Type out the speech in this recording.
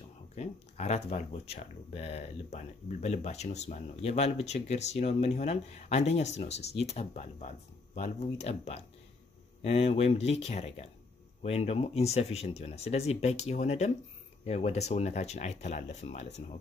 Okay፣ አራት ቫልቮች አሉ በልባችን ውስጥ ማለት ነው። የቫልቭ ችግር ሲኖር ምን ይሆናል? አንደኛ stenosis፣ ይጠባል፣ ቫልቭ ይጠባል ወይም leak ያደርጋል ወይም ደግሞ insufficient ይሆናል። ስለዚህ በቂ የሆነ ደም ወደ ሰውነታችን አይተላለፍም ማለት ነው።